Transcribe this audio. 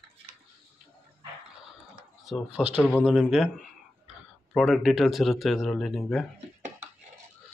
So ಫಸ್ಟಲ್ಲಿ ಬಂದು ನಿಮಗೆ product details ಇರುತ್ತೆ ಇದರಲ್ಲಿ ನಿಮಗೆ.